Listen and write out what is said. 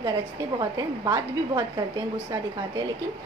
गरजते बहुत हैं, बात भी बहुत करते हैं, गुस्सा दिखाते हैं, लेकिन।